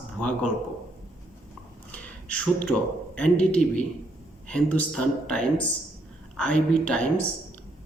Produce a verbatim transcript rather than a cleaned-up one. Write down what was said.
ভুয়া গল্প। সূত্র N D T V, Hindustan Times, I B Times.